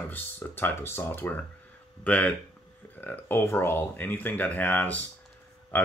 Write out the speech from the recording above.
of type of software. But overall, anything that has a